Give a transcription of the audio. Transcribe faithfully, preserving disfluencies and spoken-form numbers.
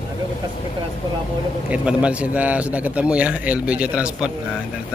Oke teman-teman, kita sudah ketemu ya L B J Transport. Nah, kita